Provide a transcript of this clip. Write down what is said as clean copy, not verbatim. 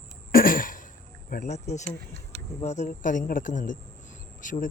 വെള്ളം അത്യാവശ്യം ഈ ഭാഗത്തൊക്കെ കലങ്ങി കിടക്കുന്നുണ്ട്. പക്ഷെ ഇവിടെ.